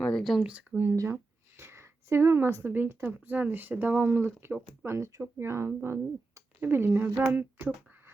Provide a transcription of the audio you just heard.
Öyle canım sıkılınca. Seviyorum aslında, benim kitap güzel de işte devamlılık yok. Ben de çok ya, ben ne bileyim ya, ben çok.